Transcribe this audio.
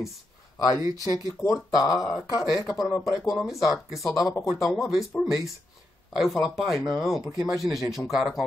Aí tinha que cortar a careca para economizar, porque só dava para cortar uma vez por mês. Aí eu falo, pai, não, porque imagina, gente, um cara com a